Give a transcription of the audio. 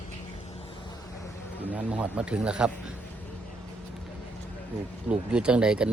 ทีมงานมาหอดมาถึงแล้วครับ ลูกอยู่จังใดกัน